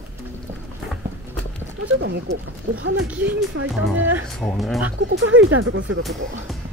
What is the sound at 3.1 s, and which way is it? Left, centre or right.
Speech, centre.